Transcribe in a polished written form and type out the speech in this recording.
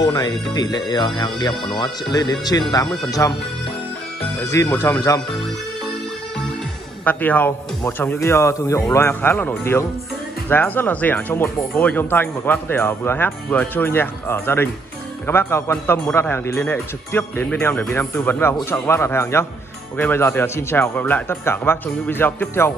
Này thì cái tỷ lệ hàng đẹp của nó lên đến trên 80%. Zin 100%. Party House, một trong những cái thương hiệu loa khá là nổi tiếng, giá rất là rẻ cho một bộ cấu hình âm thanh mà các bác có thể vừa hát vừa chơi nhạc ở gia đình. Các bác quan tâm muốn đặt hàng thì liên hệ trực tiếp đến bên em để bên em tư vấn và hỗ trợ các bác đặt hàng nhé. Ok, bây giờ thì xin chào và hẹn gặp lại tất cả các bác trong những video tiếp theo.